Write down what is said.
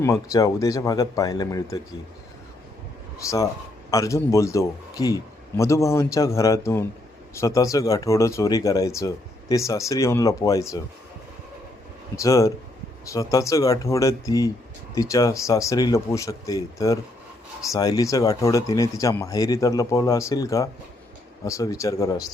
मगच्या उद्याच्या भागात पाहायला मिळतं की अर्जुन बोलतो की मधुभाऊंच्या घरातून स्वतःचं गाठोडं चोरी करायचं, ते सासरी येऊन लपवायचं. जर स्वतःचं गाठोडं ती तिच्या सासरी लपवू शकते, तर सायलीचं गाठोडं तिने तिच्या माहेरी तर लपवलं असेल का, असं विचार करत असतो.